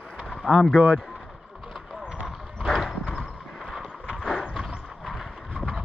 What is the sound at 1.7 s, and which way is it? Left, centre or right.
Clip-clop, right.